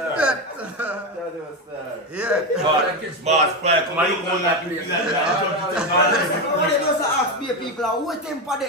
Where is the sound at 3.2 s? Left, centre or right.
Right.